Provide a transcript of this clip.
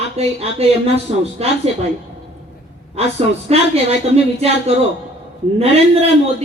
આ કઈ એમના સંસ્કાર છે ભાઈ? આ સંસ્કાર કહેવાય? તમે વિચાર કરો, નરેન્દ્ર મોદી.